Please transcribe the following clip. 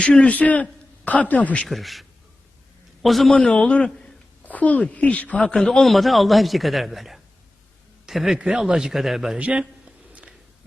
Üçüncüsü kalpten fışkırır. O zaman ne olur? Kul hiç farkında olmadan Allah hep zikreder böyle. Tefekkür Allah'ı zikreder böylece.